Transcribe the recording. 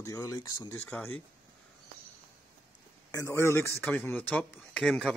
The oil leaks on this car here. And the oil leaks is coming from the top, cam cover.